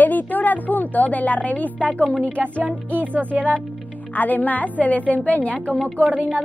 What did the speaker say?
Editor adjunto de la revista Comunicación y Sociedad. Además, se desempeña como coordinador.